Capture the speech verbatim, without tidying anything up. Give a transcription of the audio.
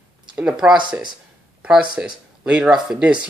In the process, process, later off of this,